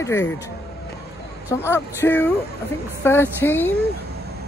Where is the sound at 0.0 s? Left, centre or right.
Centre.